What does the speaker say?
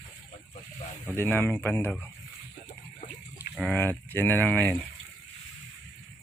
Huli naming pandaw. At yan na lang ngayon.